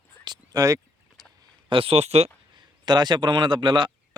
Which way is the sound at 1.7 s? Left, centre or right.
Right.